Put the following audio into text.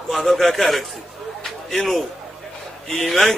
Waxaad halkaa ka aragtid inuu iimaan.